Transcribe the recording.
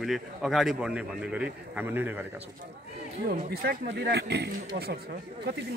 हामीले अगाडि बढ्ने भन्ने गरी हामी निर्णय गरेका छौँ। यो विषाक्त मदिराको जुन असर छ कति दिन?